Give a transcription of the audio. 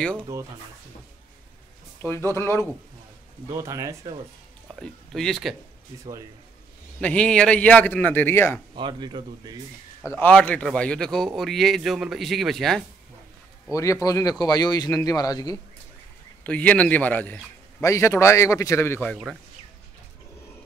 दो थाने। तो दो थाने और को? दो थाने है इसका बस। तो ये इसके? इस वाली। नहीं यार, यह कितना दे रही है? 8 लीटर दूध दे रही है। अच्छा, 8 लीटर भाइयों देखो। और ये जो मतलब इसी की बच्चियाँ हैं। और ये प्रोजन देखो भाइयों इस नंदी महाराज की, तो ये नंदी महाराज है भाई। इसे थोड़ा एक बार पीछे से भी दिखाओ एक बार।